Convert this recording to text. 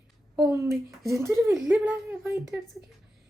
ഓമ്മ, ഇതെന്തൊരു വലിയ black white heads.